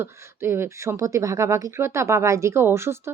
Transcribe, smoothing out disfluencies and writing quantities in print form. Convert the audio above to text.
তো সম্পত্তি ভাগাভাগি করতা, বাবা এদিকে অসুস্থ।